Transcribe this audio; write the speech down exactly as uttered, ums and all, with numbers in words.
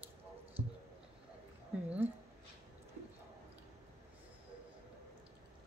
อืม